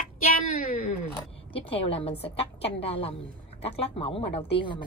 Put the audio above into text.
Chanh. Tiếp theo là mình sẽ cắt chanh ra làm cắt lát mỏng, mà đầu tiên là mình.